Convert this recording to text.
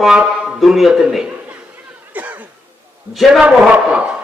পাপ দুনিয়াতে নেই। জেনা মহাপাপ।